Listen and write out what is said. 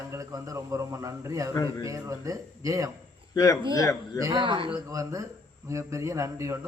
எங்களுக்கு வந்து ரொம்ப ரொம்ப நன்றி. அவருடைய பேர் வந்து ஜெயம். ஜெயம் ஜெயம். ஜெயம் எங்களுக்கு வந்து மிகப்பெரிய நன்றி உண்டு.